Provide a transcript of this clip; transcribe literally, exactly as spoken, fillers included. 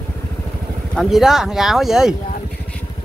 Làm gì đó, gà hỏi gì?